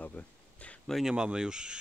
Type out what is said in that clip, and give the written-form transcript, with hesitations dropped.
No i nie mamy już